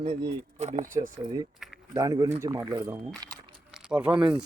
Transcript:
అనేది ప్రొడ్యూస్ చేస్తుంది, దాని గురించి మాట్లాడదాము. పర్ఫార్మెన్స్.